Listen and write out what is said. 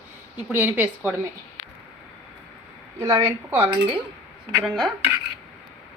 ఇప్పుడు ఎనిపేసుకోవడమే. ఇలా వెనుపుకోవాలండి శుభ్రంగా.